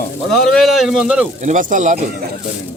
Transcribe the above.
16,800. ఎన్ని బస్తాలు లాటు?